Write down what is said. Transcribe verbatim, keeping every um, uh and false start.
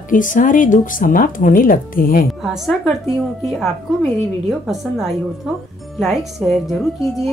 आपके सारे दुख समाप्त होने लगते हैं। आशा करती हूँ कि आपको मेरी वीडियो पसंद आई हो तो लाइक शेयर जरूर कीजिए।